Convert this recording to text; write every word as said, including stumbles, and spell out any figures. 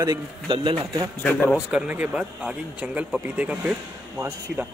एक दलदल आता है, उसको क्रॉस करने के बाद आगे जंगल, पपीते का पेड़, वहाँ से सीधा।